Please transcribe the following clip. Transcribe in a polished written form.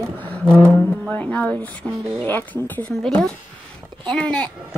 Right now we're just going to be reacting to some videos. The internet.